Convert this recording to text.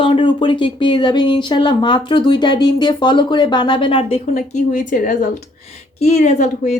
পাউন্ডের উপরে কেক পেয়ে যাবেন ইনশাল্লাহ। মাত্র 2টা ডিম দিয়ে ফলো করে বানাবেন, আর দেখুন না কি হয়েছে রেজাল্ট, কি রেজাল্ট হয়েছে।